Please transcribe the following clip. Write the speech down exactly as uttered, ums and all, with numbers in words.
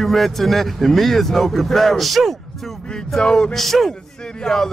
You mention it, and me is no comparison. Shoot! To be told, Shoot! In the city all.